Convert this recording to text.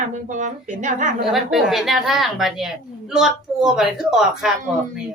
เบิ่งเพราะว่ามันเป็นแนวทาง เออมันเป็นแนวทางบัดเนี่ยรถปูบัดนี้คือออกคักออกนี่